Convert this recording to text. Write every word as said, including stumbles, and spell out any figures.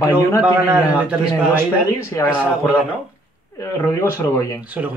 Bayona va a ganar el de Tardes para dos Peguis y ha ganado por ¿no? Rodrigo Sorogoyen. Sorogoyen.